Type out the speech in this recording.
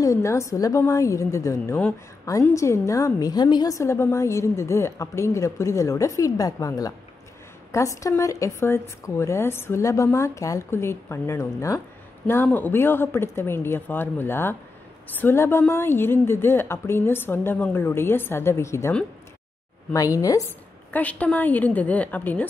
4ன்னா சுலபமாக இருந்ததுன்னும் 5ன்னா மிக மிக சுலபமாக இருந்தது அப்படிங்கிற புரிதலோட ஃபீட்பேக் வாங்கலாம். கஸ்டமர் எஃபர்ட் ஸ்கோரை சுலபமாக கால்குலேட் பண்ணணும்னா நாம் உபயோகப்படுத்த வேண்டிய ஃபார்முலா சுலபமாக இருந்தது அப்படின்னு சொன்னவங்களுடைய சதவிகிதம் மைனஸ் கஷ்டமாக இருந்தது அப்படின்னு.